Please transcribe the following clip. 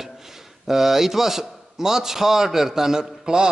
It was much harder than glass.